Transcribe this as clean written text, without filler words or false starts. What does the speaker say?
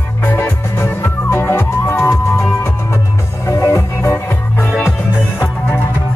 (no speech)